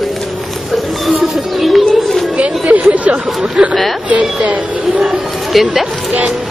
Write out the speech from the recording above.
限定でしょ。え？限定。限定？限。